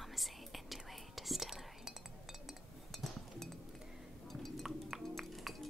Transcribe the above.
Pharmacy into a distillery.